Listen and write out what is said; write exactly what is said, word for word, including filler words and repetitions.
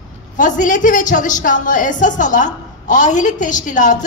Fazileti ve çalışkanlığı esas alan Ahilik Teşkilatı.